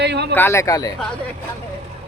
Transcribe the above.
કાલે કાલે.